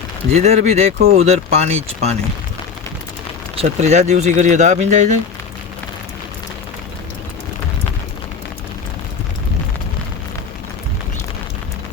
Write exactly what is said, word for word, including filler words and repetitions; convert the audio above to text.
जिधर भी देखो उधर पानी જ પાણી. છત્રી જાજી ઉસી કરીએ તો આ ભીંજાઈ જાય.